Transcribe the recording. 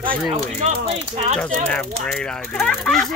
Julie doesn't have great ideas.